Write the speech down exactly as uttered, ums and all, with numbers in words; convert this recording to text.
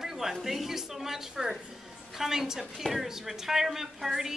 Everyone, thank you so much for coming to Peter's retirement party.